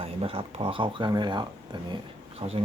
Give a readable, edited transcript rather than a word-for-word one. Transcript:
เห็นไหมครับ พอเข้าเครื่องได้แล้ว ตอนนี้เขาใช้